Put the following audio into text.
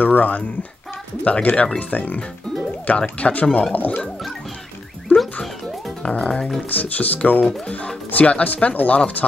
The run. That I get everything. Gotta catch 'em all. Bloop. Alright, let's just go. See, I spent a lot of time.